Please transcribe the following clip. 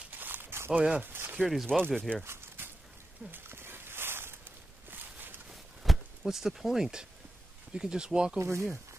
Oh yeah, security's well good here. What's the point? You can just walk over here.